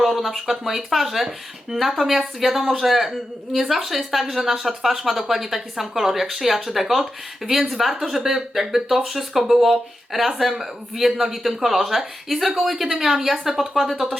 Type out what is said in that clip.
Koloru na przykład mojej twarzy. Natomiast wiadomo, że nie zawsze jest tak, że nasza twarz ma dokładnie taki sam kolor jak szyja czy dekolt, więc warto, żeby jakby to wszystko było razem w jednolitym kolorze. I z reguły, kiedy miałam jasne podkłady, to to